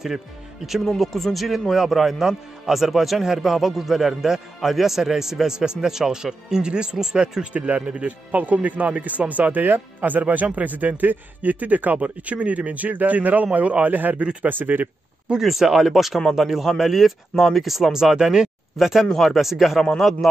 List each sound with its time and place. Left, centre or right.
0.8 s speech: centre
7.5 s a man's voice: right
15.4 s speech: centre
17.9 s speech: centre
18.8 s speech: centre